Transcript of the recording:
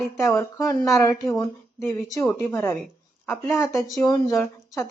त्यावर खण नारळ ठेवून देवीची ओटी भरावी. आपल्या हाताची ओंजळ छाती.